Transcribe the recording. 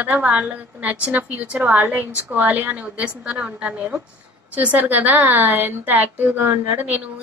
కదా, వాళ్ళకి నచ్చిన ఫ్యూచర్ వాళ్ళే ఎంచుకోవాలి అనే ఉద్దేశంతోనే ఉంటాను నేను. చూసారు కదా ఎంత యాక్టివ్గా ఉన్నాడు. నేను.